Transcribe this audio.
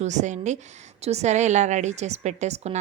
చూసేయండి. చూసారా, ఇలా రెడీ చేసి పెట్టేసుకున్నాను.